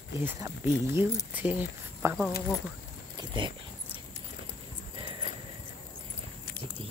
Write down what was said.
It's a beautiful. Look at that.